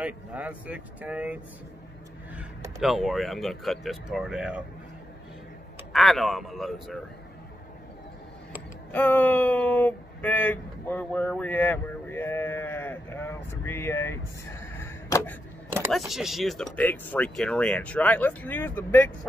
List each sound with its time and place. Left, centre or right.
0.0 s speech: centre
5.9 s speech: centre
8.9 s speech: centre
16.0 s speech: centre